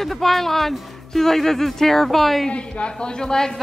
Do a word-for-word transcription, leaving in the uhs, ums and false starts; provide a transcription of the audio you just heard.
In the pylon. She's like, this is terrifying. You gotta close your legs.